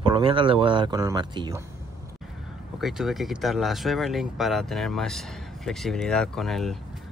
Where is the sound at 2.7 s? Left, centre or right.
Centre.